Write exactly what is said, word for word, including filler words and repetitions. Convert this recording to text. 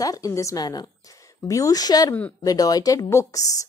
Are in this manner. Bücher bedeutet books.